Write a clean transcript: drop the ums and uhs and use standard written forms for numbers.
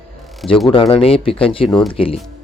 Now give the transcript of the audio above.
जगू नानाने पिकांची नोंद केली.